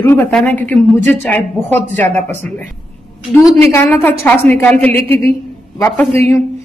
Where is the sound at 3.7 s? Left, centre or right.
Centre.